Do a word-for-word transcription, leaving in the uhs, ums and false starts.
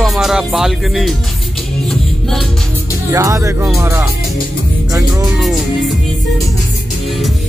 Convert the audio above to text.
हमारा बालकनी, यहाँ देखो हमारा कंट्रोल रूम।